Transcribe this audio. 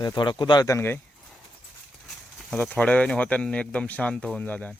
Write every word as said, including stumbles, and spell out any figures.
थोडा कुदाळत्यान गाई. आता थोड्या वेळाने होत्यान, एकदम शांत होऊन जात्यान.